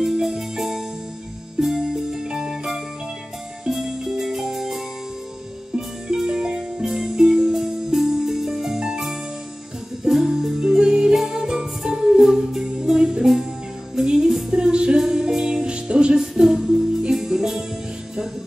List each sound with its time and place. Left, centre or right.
0.0 s music: centre
15.6 s music: centre
16.1 s music: centre